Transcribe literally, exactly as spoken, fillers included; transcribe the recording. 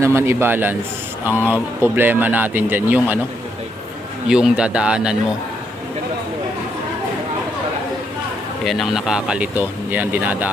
Naman i-balance, ang problema natin dyan yung ano, yung dadaanan mo. Yan ang nakakalito, yan dinadaanan.